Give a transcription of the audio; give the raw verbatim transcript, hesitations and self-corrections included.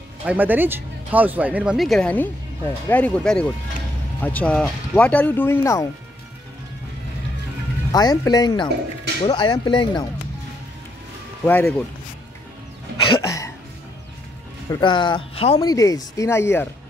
My mother is housewife. मेरी mummy गृहिणी है। Very good, very good. अच्छा, what are you doing now? I am playing now. बोलो, I am playing now. Very good. How many days in a year?